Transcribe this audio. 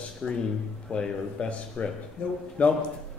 Screenplay or Best Script. Nope. No.